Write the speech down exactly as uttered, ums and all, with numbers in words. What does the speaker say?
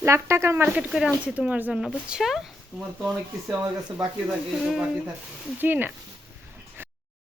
লাখ টাকার মার্কেট করে আনছি তোমার জন্য, বুঝছো? তোমার তো অনেক কিছু আমার কাছে বাকি থাকে, এটা বাকি থাকে। জি না।